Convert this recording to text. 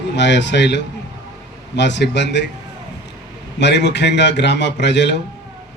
మా ఎస్ఐలు, మా సిబ్బంది, మరి ముఖ్యంగా గ్రామ ప్రజలు.